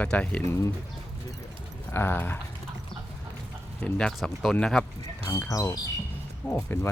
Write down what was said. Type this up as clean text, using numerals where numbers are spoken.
ก็จะเห็น ยักษ์สองตนนะครับ ทางเข้า โอ้เป็นวัด